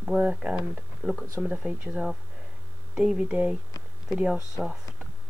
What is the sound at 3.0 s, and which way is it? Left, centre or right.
Speech, centre.